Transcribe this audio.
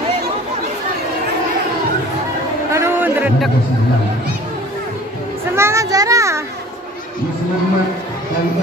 Aduh, ndredeg. Semangat, Zara.